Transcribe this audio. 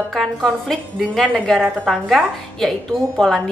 Konflik dengan negara tetangga, yaitu Polandia.